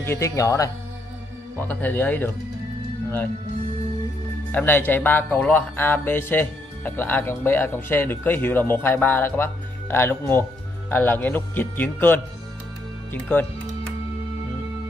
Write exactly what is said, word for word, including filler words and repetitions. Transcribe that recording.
Chi tiết nhỏ này các bạn có thể để ý được. Đây. Em này chạy ba cầu loa A B C hoặc là A cộng B A cộng C, được ký hiệu là một hai ba đó các bác. À, nút nguồn à, là cái nút dịch chuyển kênh, chuyển kênh.